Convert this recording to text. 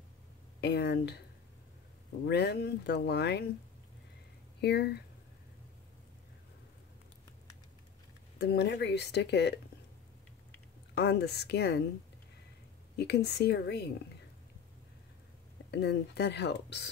and rim the line here, then whenever you stick it on the skin, you can see a ring, and then that helps.